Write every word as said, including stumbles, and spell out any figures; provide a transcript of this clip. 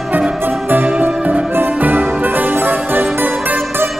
(no speech)